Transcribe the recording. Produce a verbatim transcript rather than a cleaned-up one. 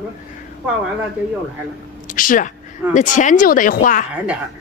花完了就又来了。是，那钱就得花。点。